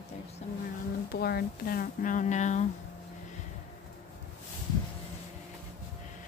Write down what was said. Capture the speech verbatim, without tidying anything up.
They're somewhere on the board, but I don't know now.